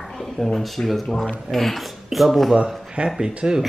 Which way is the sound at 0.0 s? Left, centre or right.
Centre.